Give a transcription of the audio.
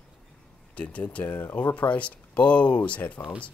Dun, dun, dun. Overpriced Bose headphones.